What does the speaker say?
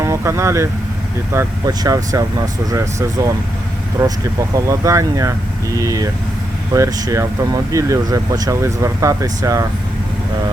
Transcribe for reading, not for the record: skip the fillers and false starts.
Каналі. І так почався в нас уже сезон трошки похолодання, і перші автомобілі вже почали звертатися.